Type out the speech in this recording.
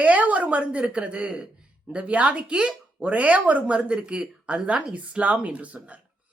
ஒரு மருந்து இருக்கிறது, இந்த வியாதிக்கு ஒரே ஒரு மருந்து இருக்கு, அதுதான் இஸ்லாம் என்று சொன்னார்.